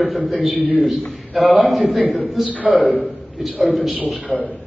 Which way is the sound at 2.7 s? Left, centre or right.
Right.